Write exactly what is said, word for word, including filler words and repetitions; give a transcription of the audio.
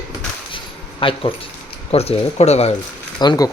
ಆಯ್ತು, ಕೊಡ್ತೀನಿ ಕೊಡ್ತೀನಿ, ಕೊಡವ ಅವನಿಗೂ.